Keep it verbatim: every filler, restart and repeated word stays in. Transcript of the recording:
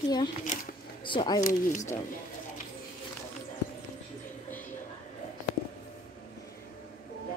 Here, so I will use them.